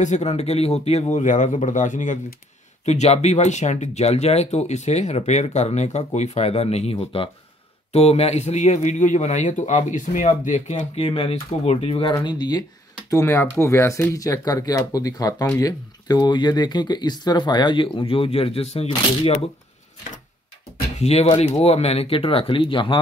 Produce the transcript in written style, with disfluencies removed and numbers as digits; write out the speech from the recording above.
से करंट के लिए होती है, वो ज़्यादा तो बर्दाश्त नहीं करती। तो जब भी भाई शंट जल जाए तो इसे रिपेयर करने का कोई फ़ायदा नहीं होता। तो मैं इसलिए वीडियो ये बनाई है। तो अब इसमें आप देखें कि मैंने इसको वोल्टेज वगैरह नहीं दिए, तो मैं आपको वैसे ही चेक करके आपको दिखाता हूँ ये। तो ये देखें कि इस तरफ आया ये जो रेजिस्टेंस वही अब ये वाली वो अब मैंने किट रख ली जहाँ।